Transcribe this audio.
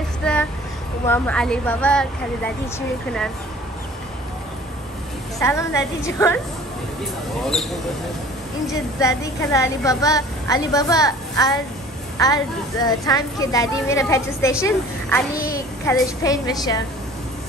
گرفته و هم علی بابا که daddy چی می‌کنن. سلام daddy جان. اینجا daddy که علی بابا، علی بابا هر time که daddy می‌ره petrol station، علی کدش paint می‌شه.